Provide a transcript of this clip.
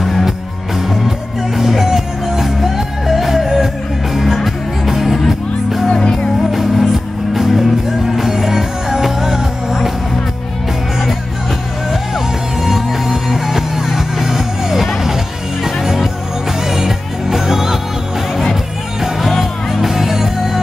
And let the candles burn. I painted these walls the color that I want. And I'm alright. Ain't nothing wrong, ain't nothing wrong.